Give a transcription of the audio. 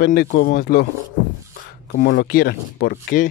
Depende cómo lo quieran, porque.